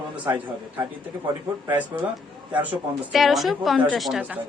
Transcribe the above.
Size হবে 30 থেকে 44, price পড়বে 1350 টাকা। 1350 টাকা।